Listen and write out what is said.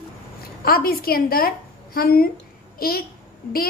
अब इसके अंदर हम 1-1.5